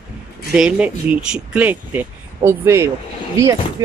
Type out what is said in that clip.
Delle biciclette, ovvero via.